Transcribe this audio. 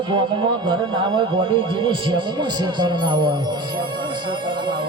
ગોમમાં ઘર ના હોય ગોડી, જેની શેમમાં શેતર ના હોય.